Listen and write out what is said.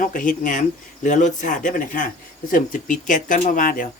เฮาก็เฮ็ดงาม เหลือรสชาติได้บัดนี้ค่ะ เสริมจะปิดแก๊สก่อน เพราะว่าเดี๋ยว